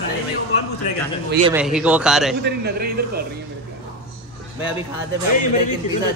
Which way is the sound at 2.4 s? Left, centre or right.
Right.